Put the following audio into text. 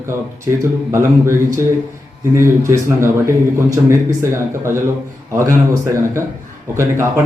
చేతులు బలం ఉపయోగించి దీన్ని చేస్తున్నాం కాబట్టి ఇది కొంచెం నేర్పిస్తే కనుక, ప్రజల్లో అవగాహన వస్తే కనుక ఒకరిని కాపాడి.